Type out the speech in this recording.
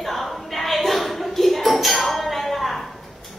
ซ้อมได้ตอนเมื่อกี้ซ้อมอะไรล่ะ